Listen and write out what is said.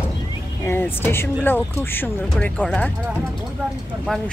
স্টেশনগুলো খুব সুন্দর করে করা, মানুষ।